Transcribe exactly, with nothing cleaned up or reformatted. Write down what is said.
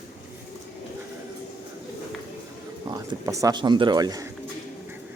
А, це пасаж Андреолі.